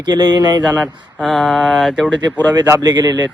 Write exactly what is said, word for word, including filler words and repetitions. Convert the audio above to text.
केलेही नाही जाणार, अं, तेवढे ते पुरावे दाबले गेलेले आहेत.